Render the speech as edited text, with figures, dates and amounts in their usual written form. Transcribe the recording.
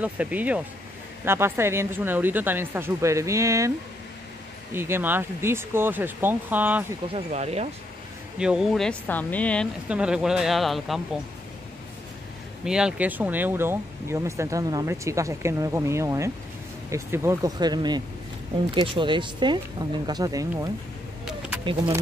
Los cepillos. La pasta de dientes, un eurito, también está súper bien. ¿Y qué más? Discos, esponjas y cosas varias. Yogures también. Esto me recuerda ya al campo. Mira el queso, un euro. Yo me está entrando un hambre, chicas. Es que no he comido, ¿eh? Estoy por cogerme un queso de este, aunque en casa tengo, ¿eh? Y como